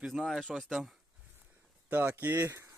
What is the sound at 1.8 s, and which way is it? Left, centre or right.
Speech, right.